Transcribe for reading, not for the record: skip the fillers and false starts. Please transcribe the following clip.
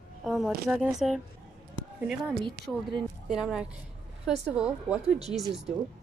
What was I gonna say? Whenever I meet children, then I'm like, first of all, what would Jesus do?